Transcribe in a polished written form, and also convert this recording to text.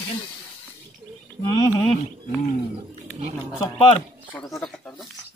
एक number. Super. छोटा छोटा पत्थर दो।